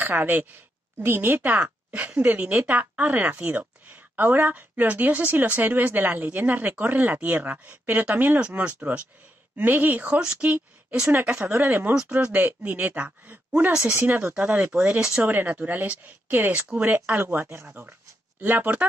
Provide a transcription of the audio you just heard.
De Dineta ha renacido. Ahora los dioses y los héroes de las leyendas recorren la tierra, pero también los monstruos. Maggie Hoskie es una cazadora de monstruos de Dineta, una asesina dotada de poderes sobrenaturales que descubre algo aterrador. La portada.